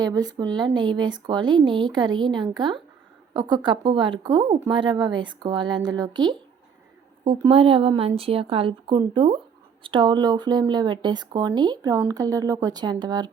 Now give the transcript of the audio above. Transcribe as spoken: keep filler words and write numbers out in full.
Table స్పూన్ల నెయ్యి వేసుకోవాలి. నెయ్యి కరిగినాక ఒక కప్పు వరకు ఉప్మా రవ్వ వేసుకోవాలి. అందులోకి ఉప్మా రవ్వ మంచిగా కలుపుకుంటూ స్టవ్లో ఫ్లేమ్లో పెట్టేసుకొని బ్రౌన్ కలర్లోకి వచ్చేంత వరకు.